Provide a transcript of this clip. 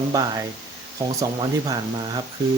บ่ายของ 2 วันที่ผ่านมาครับคือ